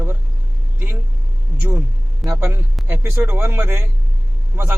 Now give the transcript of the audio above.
बरोबर, 3 जून. आणि आपण एपिसोड 1मध्ये तुम्हाला.